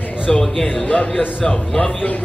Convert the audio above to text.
So again, love yourself, love your